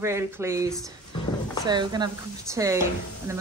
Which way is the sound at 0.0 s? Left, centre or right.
Centre.